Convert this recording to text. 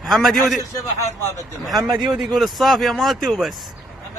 محمد يودي شبحات ما بدل. محمد يودي يقول الصافية مالتي وبس.